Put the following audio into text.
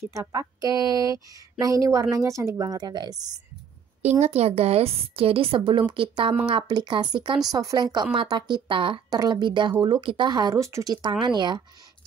Kita pakai. Nah, ini warnanya cantik banget ya guys. Ingat ya guys, jadi sebelum kita mengaplikasikan softlens ke mata kita, terlebih dahulu kita harus cuci tangan ya.